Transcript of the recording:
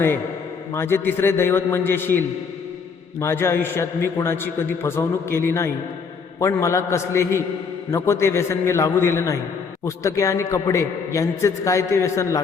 नये. माझे तिसरे दैवत म्हणजे शील. माझ्या आयुष्यात मी कुणाची कधी फसवणूक केली नाही, पण मला कसलेही नको ते व्यसन मी लागू दिले नाही. पुस्तके आणि कपडे यांचेच काय ते व्यसन.